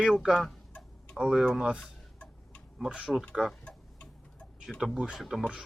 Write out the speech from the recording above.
Стрілка, але у нас маршрутка, чи то бус, чи то маршрутка.